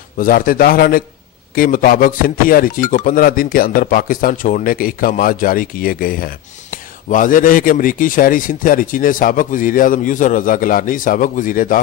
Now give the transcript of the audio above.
वज़ारत दाखिला ने के मुताबिक सिंथिया रिची को 15 दिन के अंदर पाकिस्तान छोड़ने के अहकामात जारी किए गए हैं। वाज़ेह रहे कि अमरीकी शहरी सिंथिया रिची ने साबिक वज़ीर आज़म यूसुफ रज़ा गिलानी, साबिक वज़ीर।